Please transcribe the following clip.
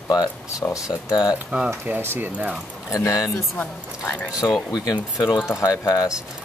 But so I'll set that. Oh, okay, I see it now. And then this one fine right so we can fiddle with the high pass.